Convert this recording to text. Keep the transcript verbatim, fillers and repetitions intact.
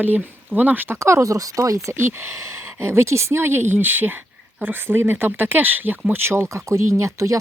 Вона ж така розростається і витісняє інші рослини. Там таке ж, як мочалка, коріння, то я.